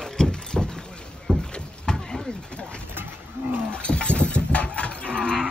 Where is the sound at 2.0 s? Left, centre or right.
Centre.